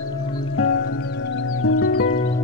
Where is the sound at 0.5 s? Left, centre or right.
Left.